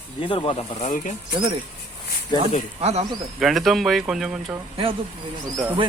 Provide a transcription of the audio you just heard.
దీంతో పోదాం పర్రా ఊరికే. గంటతో. దాంతో. గండితో పోయి కొంచెం కొంచెం. వద్దా?